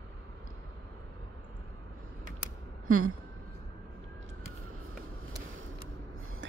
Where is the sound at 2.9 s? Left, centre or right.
Right.